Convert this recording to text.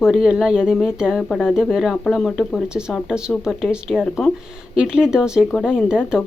பொரியல்லாம் எதுவுமே தேவைப்படாது. வெறும் அப்பளம் மட்டும் பொரித்து சாப்பிட்டா சூப்பர் டேஸ்டியாக இருக்கும். இட்லி தோசை கூட இந்த தொக்கு.